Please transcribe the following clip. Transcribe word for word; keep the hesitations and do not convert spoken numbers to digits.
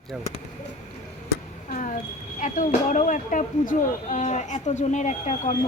আহ, এত বড় একটা পুজো, আহ, এতজনের একটা কর্ম।